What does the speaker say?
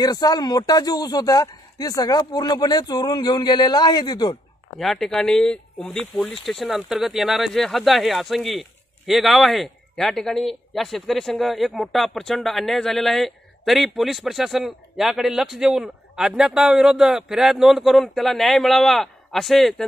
इरसाल मोठा जो ऊस होता ती सगळा पूर्णपणे चोरून घेऊन गेलेला आहे तिथून. या ठिकाणी उमदी पोलीस स्टेशन अंतर्गत येणारं जे हद्द आहे आसंगी हे गाव आहे, या ठिकाणी या शेतकरी संघ एक मोठा प्रचंड अन्याय झालेला आहे. तरी पोलीस प्रशासन याकडे लक्ष देऊन अज्ञाताविरुद्ध फिर्याद नोंद करून त्याला न्याय मिळावा असे.